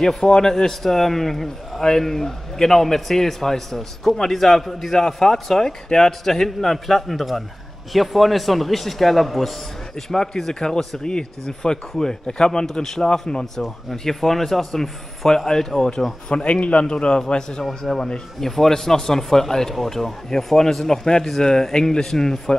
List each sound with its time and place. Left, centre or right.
0.1 s a man's voice: centre